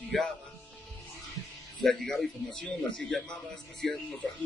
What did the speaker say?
Llegaba, o sea, llegaba información, hacía llamadas, hacían unos ajustes.